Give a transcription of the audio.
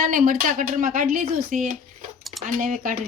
અને મરચાં કટરમાં કાઢી લીધું છે. આને હવે કાઢી.